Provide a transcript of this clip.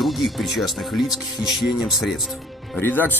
Других причастных лиц к хищениям средств. Редакцию.